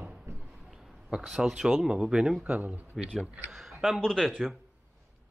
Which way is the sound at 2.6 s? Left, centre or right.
Right.